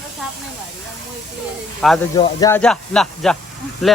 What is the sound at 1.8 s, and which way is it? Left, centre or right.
Speech, centre.